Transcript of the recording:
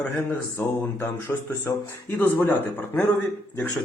Ерогенних зон, там щось то сьо, і дозволяти партнерові, якщо